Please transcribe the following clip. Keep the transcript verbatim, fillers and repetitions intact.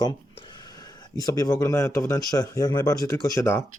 I sobie wyoglądałem to wnętrze jak najbardziej tylko się da.